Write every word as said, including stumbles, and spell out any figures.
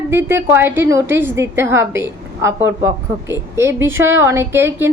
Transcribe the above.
দিতে কয়টি নোটিশ দিতে হবে অপর পক্ষকে, এ বিষয়ে অনেকেই কিন্তু।